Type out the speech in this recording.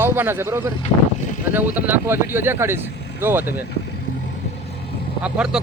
આવવાના છે, બરોબર? અને હું તમને આખો આ વિડીયો દેખાડીશ. જોવો તમે આ ફરતો.